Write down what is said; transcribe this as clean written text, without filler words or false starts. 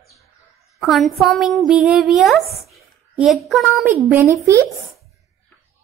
Conforming behaviors, economic benefits.